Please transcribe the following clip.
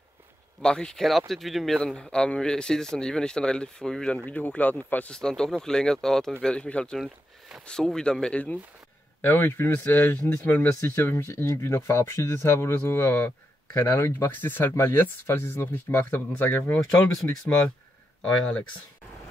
Mache ich kein Update-Video mehr, dann ihr seht es dann eh, wenn ich dann relativ früh wieder ein Video hochladen. Falls es dann doch noch länger dauert, dann werde ich mich halt dann so wieder melden. Ja, ich bin mir nicht mal mehr sicher, ob ich mich irgendwie noch verabschiedet habe oder so, aber keine Ahnung, ich mache es jetzt halt mal jetzt, falls ich es noch nicht gemacht habe, dann sage ich einfach mal, ciao und bis zum nächsten Mal. Euer Alex.